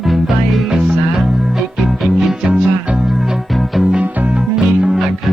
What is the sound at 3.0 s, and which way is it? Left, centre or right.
Music, centre.